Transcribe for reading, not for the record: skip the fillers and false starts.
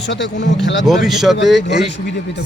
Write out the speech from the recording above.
ভবিষ্যতে কোনো খেলাধুলার ক্ষেত্রে বা কি ধরনের ভবিষ্যতে এই সুবিধে পেতে?